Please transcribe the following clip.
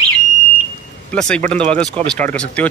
Plus एक button दबाकर इसको आप स्टार्ट कर सकते हो।